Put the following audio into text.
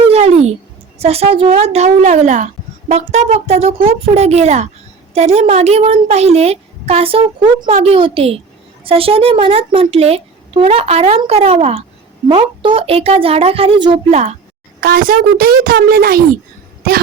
झाली. ससा जोरात धावू लागला. बघता बघता तो खूप पुढे गेला. त्याने मागे वळून पाहिले, कासव खूप मागे होते. सशाने मनात म्हटले, थोडा आराम करावा. मग तो एका झाडाखाली झोपला. कासव कुठेही थांबले नाही. ते.